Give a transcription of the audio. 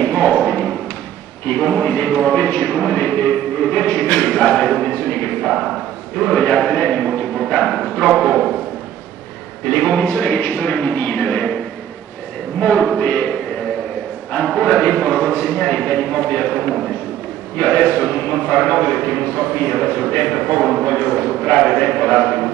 Immobili che i comuni debbono il comune deve percepire in base alle convenzioni che fa, è uno degli altri temi molto importanti. Purtroppo delle convenzioni che ci sono in itinere, molte ancora debbono consegnare i beni immobili al comune. Io adesso non farò nomi perché non sto qui, adesso il tempo è poco, non voglio sottrarre tempo ad altri.